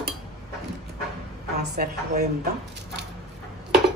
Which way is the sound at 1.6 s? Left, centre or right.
Right.